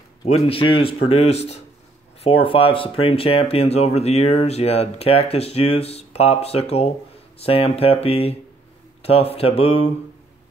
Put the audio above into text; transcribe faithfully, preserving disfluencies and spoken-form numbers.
Wooden Shoes produced four or five Supreme Champions over the years. You had Cactus Juice, Popsicle, Sam Pepe, Tough Taboo.